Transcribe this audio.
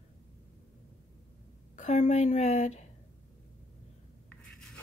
Carmine Red.